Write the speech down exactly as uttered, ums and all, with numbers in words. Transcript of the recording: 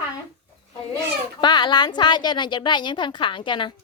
ป้าร้านชายเจ้าน่ะอยากได้หยังทางขางเจ้านะ